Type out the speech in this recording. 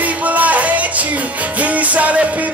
People, I hate you. These are the people.